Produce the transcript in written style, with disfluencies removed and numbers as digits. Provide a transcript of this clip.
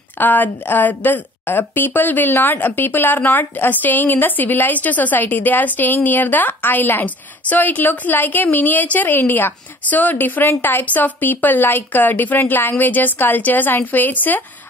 The people are not staying in the civilized society. They are staying near the islands. So it looks like a miniature India. So different types of people like different languages, cultures and faiths.